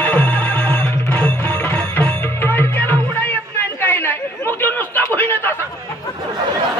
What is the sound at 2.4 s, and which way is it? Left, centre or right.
Music, left.